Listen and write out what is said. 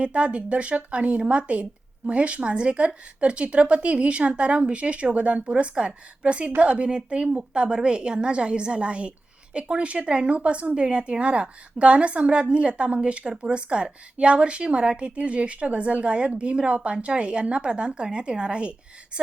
अभिनेता, दिग्दर्शक आणि निर्माते महेश मांजरेकर, तर चित्रपती व्ही. शांताराम विशेष योगदान पुरस्कार प्रसिद्ध अभिनेत्री मुक्ता बर्वे यांना जाहीर झाला आहे. 1993पासून देण्यात येणारा गानसम्राज्ञी लता मंगेशकर पुरस्कार यावर्षी मराठीतील ज्येष्ठ गझल गायक भीमराव पांचाळे यांना प्रदान करण्यात येणार आहे.